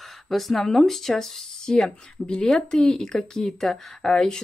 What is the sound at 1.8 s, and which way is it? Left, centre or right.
Speech, left.